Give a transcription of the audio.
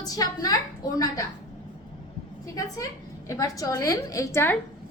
হচ্ছে আপনার ওড়নাটা, ঠিক আছে? এবার চলেন এইটার।